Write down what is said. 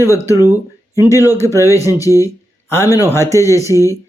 వ్యక్తులు ఇంటిలోకి ప్రవేశించి ఆమెను హత్య చేసి.